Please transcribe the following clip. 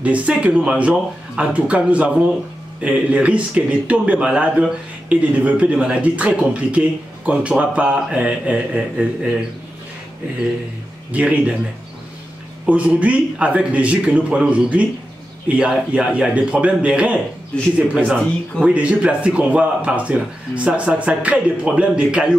De ce que nous mangeons, en tout cas, nous avons les risques de tomber malade et de développer des maladies très compliquées qu'on ne saura pas guérir demain. Aujourd'hui, avec des jus que nous prenons aujourd'hui, il y a des problèmes des reins qui se présentent. Oui, des jus plastiques qu'on voit par-ci là. Ça crée des problèmes des caillots.